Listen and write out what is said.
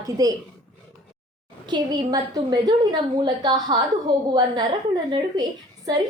ಆಗಿದೆ. ಕಿವಿ ಮತ್ತು ಮೆದುಳಿನ ಮೂಲಕ ಹಾದು ಹೋಗುವ ನರಗಳ ನಡುವೆ ಸರಿ.